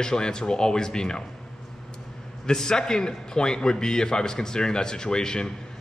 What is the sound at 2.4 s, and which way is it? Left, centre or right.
A man's voice, centre.